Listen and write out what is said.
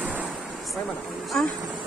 Mai mana?